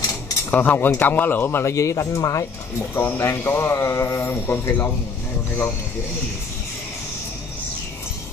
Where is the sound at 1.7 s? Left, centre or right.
Left.